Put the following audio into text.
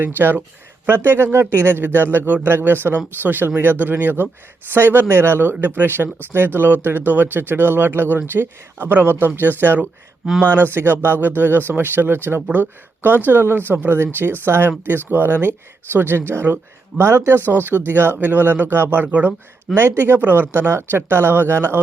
వివరించారు. ప్రత్యేకంగా టీనేజ్ విద్యార్థులకు డ్రగ్ వ్యసనం, సోషల్ మీడియా దుర్వినియోగం, సైబర్ నేరాలు, డిప్రెషన్, స్నేహితుల ఒత్తిడితో వచ్చే చెడు అలవాట్ల గురించి అప్రమత్తం చేశారు. మానసిక భావోద్వేగ సమస్యలు వచ్చినప్పుడు కౌన్సిలర్లను సంప్రదించి సహాయం తీసుకోవాలని సూచించారు. భారతీయ సంస్కృతిగా విలువలను కాపాడుకోవడం, నైతిక ప్రవర్తన, చట్టాల అవగాహన.